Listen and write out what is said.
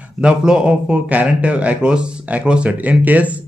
The flow of current across it. In case